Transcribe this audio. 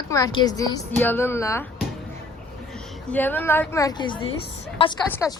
Merkezdeyiz Yalın'la. Yalın'la Akmerkez'deyiz. Kaç kaç kaç.